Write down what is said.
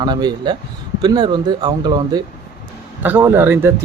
காணவே இல்லை. பின்னர் வந்து அவங்கள வந்து தகவல் அறிந்த.